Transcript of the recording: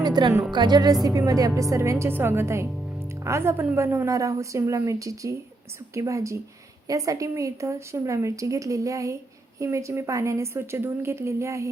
मित्रांनो, काजल रेसिपीमध्ये आपले सर्वांचे स्वागत आहे. आज आपण बनवणार आहोत शिमला मिरचीची सुकी भाजी. यासाठी मी इथं शिमला मिरची घेतलेली आहे. ही मिरची मी पाण्याने स्वच्छ धुवून घेतलेली आहे.